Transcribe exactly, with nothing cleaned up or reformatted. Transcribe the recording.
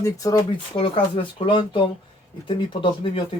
Co robić z kolokazją eskulentą i tymi podobnymi o tej.